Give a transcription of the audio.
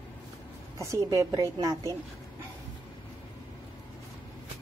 Kasi i-braid natin.